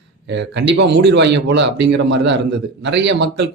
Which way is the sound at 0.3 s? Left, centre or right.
Right.